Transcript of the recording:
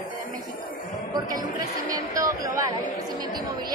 De México, porque hay un crecimiento global, hay un crecimiento inmobiliario.